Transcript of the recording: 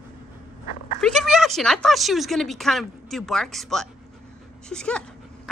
Pretty good reaction. I thought she was going to be kind of do barks, but she's good.